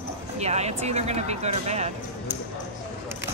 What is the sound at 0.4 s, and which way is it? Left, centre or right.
Speech, centre.